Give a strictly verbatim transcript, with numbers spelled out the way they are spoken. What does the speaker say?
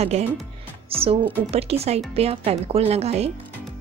Again. सो ऊपर की side पे आप फेविकोल लगाएं।